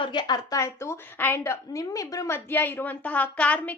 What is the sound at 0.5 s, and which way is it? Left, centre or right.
Speech, left.